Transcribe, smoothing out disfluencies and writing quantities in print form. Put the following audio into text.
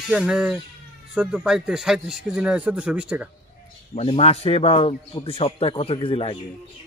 14 35 37 KG নেয় 1420 টাকা। মানে মাসে বা প্রতি সপ্তাহে কত কেজি লাগে?